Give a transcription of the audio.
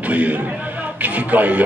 Companheiro, que fica aí.